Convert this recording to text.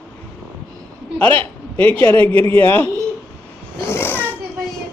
अरे ये क्या रे, गिर गया। तू भी मार दे भाई।